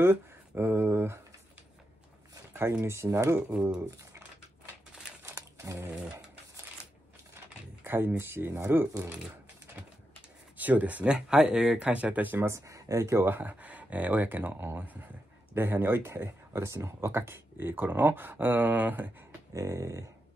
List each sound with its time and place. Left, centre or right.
0.0 s speech: right
2.8 s speech: right
5.2 s crumpling: right
7.3 s a sound: right
8.2 s speech: right
10.6 s speech: centre
12.4 s speech: right
13.3 s speech: right
19.5 s a sound: right